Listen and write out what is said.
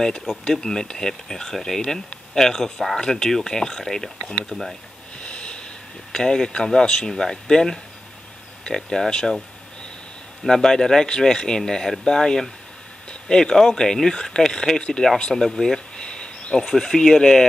Op dit moment heb gereden. Gevaar natuurlijk, hè, gereden, kom ik erbij. Kijk, ik kan wel zien waar ik ben. Kijk daar zo. Nabij de Rijksweg in Herbaijum. Oké, nu geeft hij de afstand ook weer. Ongeveer 4.